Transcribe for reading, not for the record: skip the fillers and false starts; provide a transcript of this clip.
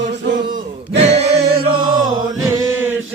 সুখের।